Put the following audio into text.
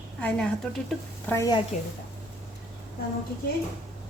അതിനകത്തോട്ടിട്ട് fry ആക്കി എടുക്കാം. നോക്കിക്കേ.